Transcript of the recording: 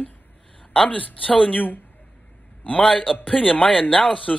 I'm just telling you my opinion, my analysis.